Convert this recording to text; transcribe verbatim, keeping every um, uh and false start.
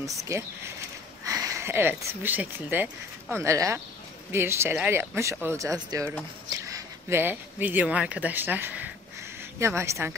Ki. Evet, bu şekilde onlara bir şeyler yapmış olacağız diyorum. Ve videomu arkadaşlar yavaştan.